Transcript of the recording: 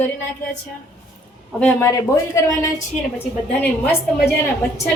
કરી નાખ્યા છે. હવે અમારે બોઇલ કરવાના છે અને પછી બધાને મસ્ત મજાના મચ્છર.